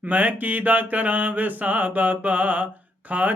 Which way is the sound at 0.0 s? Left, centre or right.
Right.